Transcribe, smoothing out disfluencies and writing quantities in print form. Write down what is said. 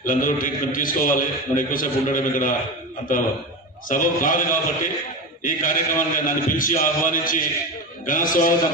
వీళ్ళందరూ ట్రీట్మెంట్ తీసుకోవాలి. మనం ఎక్కువసేపు ఉండడం ఇక్కడ అంత సబబు కాదు కాబట్టి ఈ కార్యక్రమానికి నన్ను పిలిచి ఆహ్వానించి ఘన స్వాగతం.